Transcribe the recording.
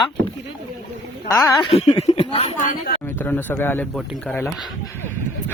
हा. मित्रांनो, सगळे आले बोटिंग करायला.